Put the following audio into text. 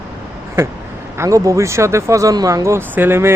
আঙ্গো ভবিষ্যতে প্রজন্ম, আঙ্গো ছেলে মেয়ে।